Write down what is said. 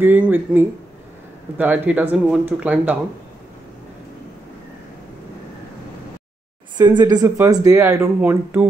Arguing with me that he doesn't want to climb down. Since it is the first day, I don't want to